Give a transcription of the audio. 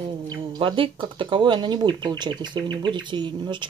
Воды как таковой она не будет получать, если вы не будете немножечко.